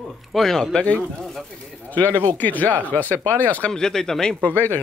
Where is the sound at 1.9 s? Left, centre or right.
Left.